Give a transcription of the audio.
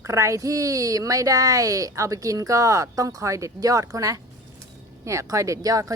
ใครที่ไม่ได้เอาไปกินก็ต้องคอยเด็ดยอดเขานะ เนี่ยคอยเด็ดยอดเขา